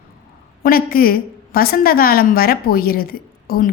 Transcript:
உனக்கு வசந்த காலம் வரப்போகிறது. உன்